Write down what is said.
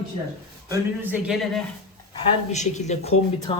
Önünüze gelene her bir şekilde kombi.